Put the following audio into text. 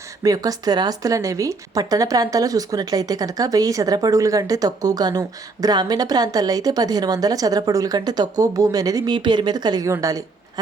మీ యొక్క స్థిరాస్తులు అనేవి పట్టణ ప్రాంతాల్లో చూసుకున్నట్లయితే కనుక 1000 చదరపడుగుల కంటే తక్కువగాను, గ్రామీణ ప్రాంతాల్లో అయితే 1500 చదరపడుగుల కంటే తక్కువ భూమి అనేది మీ పేరు మీద కలిగి ఉండాలి.